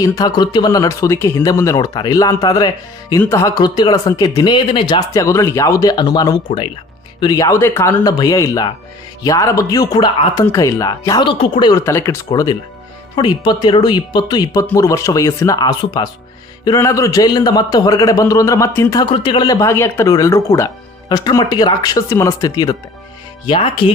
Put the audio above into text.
ಇಂತಹ ಕೃತ್ಯವನ್ನು ನಡೆಸೋದಕ್ಕೆ ಹಿಂದೆ ಮುಂದೆ ನೋಡ್ತಾರೆ. ಇಲ್ಲ ಅಂತಾದರೆ ಇಂತಹ ಕೃತ್ಯಗಳ ಸಂಖ್ಯೆ ದಿನೇ ದಿನೇ ಜಾಸ್ತಿ ಆಗೋದ್ರಲ್ಲಿ ಯಾವುದೇ ಅನುಮಾನವೂ ಕೂಡ ಇಲ್ಲ. ಇವರು ಯಾವುದೇ ಕಾನೂನಿನ ಭಯ ಇಲ್ಲ, ಯಾರ ಬಗ್ಗೆಯೂ ಕೂಡ ಆತಂಕ ಇಲ್ಲ, ಯಾವುದಕ್ಕೂ ಕೂಡ ಇವರು ತಲೆ ಕೆಡಿಸ್ಕೊಳ್ಳೋದಿಲ್ಲ. ನೋಡಿ, 22, 20, 23 ವರ್ಷ ವಯಸ್ಸಿನ ಆಸುಪಾಸು. ಇವರೇನಾದರೂ ಜೈಲಿನಿಂದ ಮತ್ತೆ ಹೊರಗಡೆ ಬಂದರು ಅಂದ್ರೆ ಮತ್ತೆ ಇಂತಹ ಕೃತ್ಯಗಳಲ್ಲೇ ಭಾಗಿಯಾಗ್ತಾರೆ ಇವರೆಲ್ಲರೂ ಕೂಡ. ಅಷ್ಟರ ಮಟ್ಟಿಗೆ ರಾಕ್ಷಸಿ ಮನಸ್ಥಿತಿ ಇರುತ್ತೆ. ಯಾಕೆ?